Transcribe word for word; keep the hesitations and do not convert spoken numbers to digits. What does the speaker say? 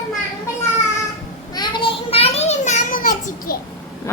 மாம்பழம் மாம்பழம் மாம்பழம் வச்சுக்க.